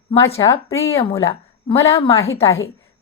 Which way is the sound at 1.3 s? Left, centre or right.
Left.